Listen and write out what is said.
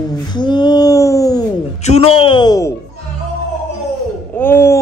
Juno.